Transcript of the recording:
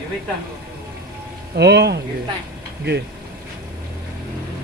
Wedang. Oh, nggih. Nggih.